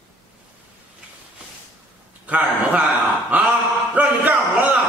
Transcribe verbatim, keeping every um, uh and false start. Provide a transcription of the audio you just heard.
看什么看呀？啊，让你干活呢。